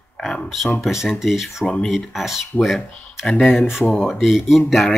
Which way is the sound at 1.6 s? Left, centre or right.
Centre.